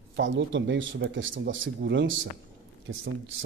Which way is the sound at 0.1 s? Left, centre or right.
Right.